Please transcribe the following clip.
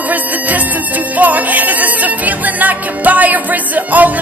Or is the distance too far? Is this a feeling I can buy, or is it all